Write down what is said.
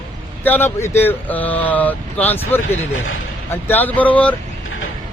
त्यांना इथे ट्रान्सफर केलेली आहे. आणि त्याचबरोबर.